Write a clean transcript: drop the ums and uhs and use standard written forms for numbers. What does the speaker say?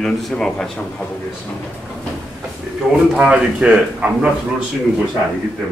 연주쌤하고 같이 한번 가보겠습니다. 병원은 다 이렇게 아무나 들어올 수 있는 곳이 아니기 때문에.